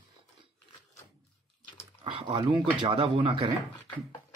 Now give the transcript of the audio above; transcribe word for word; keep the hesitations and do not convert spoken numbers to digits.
आलूओं को ज़्यादा वो ना करें।